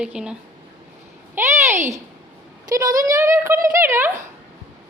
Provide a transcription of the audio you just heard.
কিনা। এই, তুই নতুন জামা বের করলি কেন?